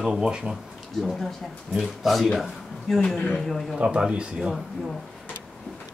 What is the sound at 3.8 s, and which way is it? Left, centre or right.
Speech, right.